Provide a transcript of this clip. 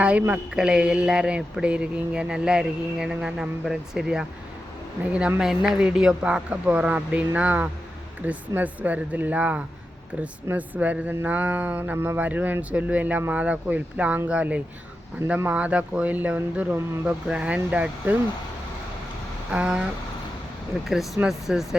Hi மக்களே, எல்லாரும் எப்படி இருக்கீங்க? நல்லா இருக்கீங்கன்னு நான் நம்புகிறேன். சரியா? இன்றைக்கி நம்ம என்ன வீடியோ பார்க்க போகிறோம் அப்படின்னா, கிறிஸ்மஸ் வருதுல்ல. கிறிஸ்மஸ் வருதுன்னா நம்ம வருவேன்னு சொல்லுவேன்ல, மாதா கோயில் பிளாங்காலை. அந்த மாதா கோயிலில் வந்து ரொம்ப கிராண்டாட்டு கிறிஸ்மஸ்.